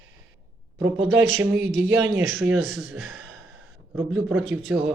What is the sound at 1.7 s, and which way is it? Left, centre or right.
Speech, right.